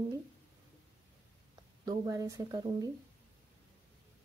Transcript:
दो बार ऐसे करूँगी।